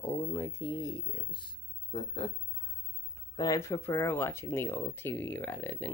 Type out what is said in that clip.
Old my TV is. But I prefer watching the old TV rather than